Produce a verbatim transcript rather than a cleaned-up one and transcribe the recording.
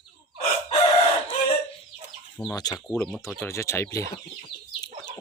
Nó chả cú là mất thôi cho nó cháy liền.